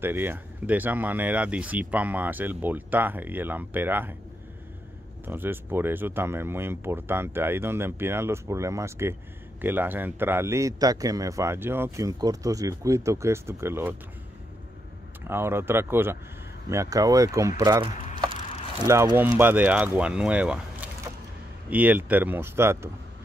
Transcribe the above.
Batería. De esa manera disipa más el voltaje y el amperaje. Entonces por eso también es muy importante. Ahí donde empiezan los problemas, que la centralita que me falló, que un cortocircuito, que esto, que lo otro. Ahora otra cosa, me acabo de comprar la bomba de agua nueva y el termostato.